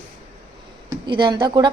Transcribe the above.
ఇదంతా కూడా.